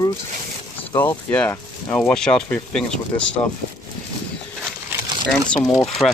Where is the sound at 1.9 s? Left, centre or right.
Centre.